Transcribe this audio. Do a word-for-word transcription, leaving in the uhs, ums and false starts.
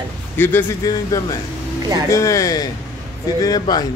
¿Y usted sí tiene internet? Claro. ¿Sí tiene, sí tiene página?